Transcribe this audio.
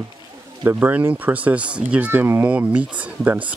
The burning process gives them more meat than.